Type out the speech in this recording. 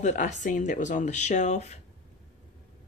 That I seen that was on the shelf.